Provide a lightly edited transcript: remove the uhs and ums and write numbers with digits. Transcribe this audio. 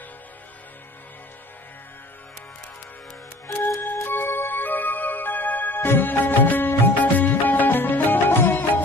(no speech)